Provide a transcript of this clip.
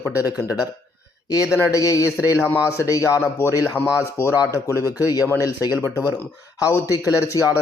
செய்யப்பட்டிருக்கின்றனர். இதனிடையே Israel Hamas இடையேயான போரில் ஹமாஸ் போராட்டக் குழுவுக்கு யமனில் செயல்பட்டு வரும் ஹவுத்தி கிளர்ச்சியாளர்.